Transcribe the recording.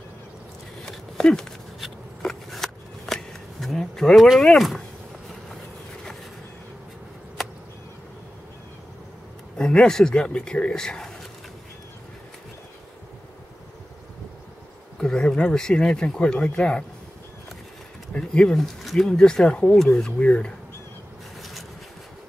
Yeah, try one of them. And this has got me curious, because I have never seen anything quite like that. And even just that holder is weird.